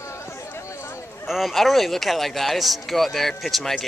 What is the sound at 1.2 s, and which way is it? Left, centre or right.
Speech, centre.